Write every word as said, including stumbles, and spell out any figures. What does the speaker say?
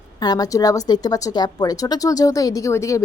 আর আমার চুলের অবস্থা দেখতে পাচ্ছ ক্যাপ পরে, ছোটো চুল যেহেতু এদিকে ওইদিকে।